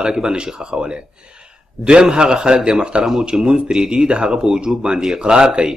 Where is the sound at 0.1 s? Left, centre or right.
Right.